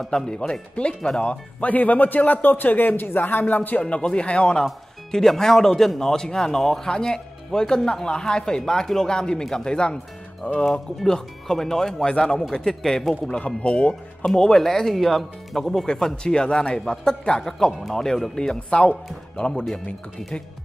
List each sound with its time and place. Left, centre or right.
0.1 s speech: centre; by 3.8 s left
3.8 s speech: centre
5.1 s speech: centre; by 10.6 s left
11.1 s speech: centre
13.1 s speech: left
14.2 s speech: centre